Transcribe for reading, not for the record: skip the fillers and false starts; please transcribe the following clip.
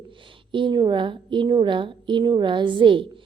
ইনুরা ইনুরা ইনুরা J.